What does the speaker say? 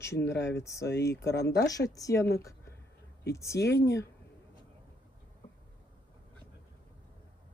Очень нравится и карандаш оттенок, и тени.